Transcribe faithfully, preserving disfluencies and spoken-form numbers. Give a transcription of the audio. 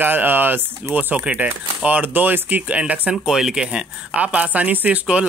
का वो सॉकेट है और दो इसकी इंडक्शन कॉइल के हैं। आप आसानी से इसको।